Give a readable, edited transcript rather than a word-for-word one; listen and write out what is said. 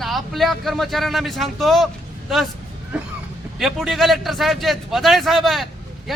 आपल्या कर्मचाऱ्यांना मी सांगतो, तर डेप्युटी कलेक्टर साहेब जे वदळे साहेब आहेत.